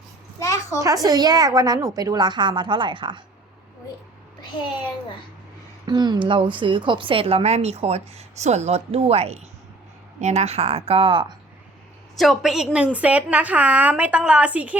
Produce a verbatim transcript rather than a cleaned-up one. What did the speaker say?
ได้ครบ ถ้าซื้อแยกวันนั้นหนูไปดูราคามาเท่าไหร่คะ อุ๊ยแพงอ่ะ อืม เราซื้อครบเซตแล้วแม่มีโค้ดส่วนลดด้วย เนี่ยนะคะก็จบไปอีกหนึ่งเซตนะคะ ไม่ต้องรอ ซี เค